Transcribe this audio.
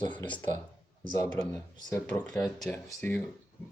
Христа забране все прокляття, всі.